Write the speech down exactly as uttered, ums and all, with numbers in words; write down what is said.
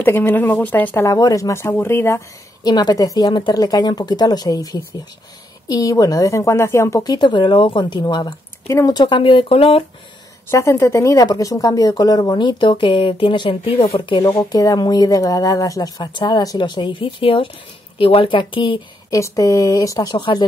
Que menos me gusta de esta labor, es más aburrida y me apetecía meterle caña un poquito a los edificios. Y bueno, de vez en cuando hacía un poquito, pero luego continuaba. Tiene mucho cambio de color, se hace entretenida porque es un cambio de color bonito que tiene sentido porque luego quedan muy degradadas las fachadas y los edificios. Igual que aquí este, estas hojas del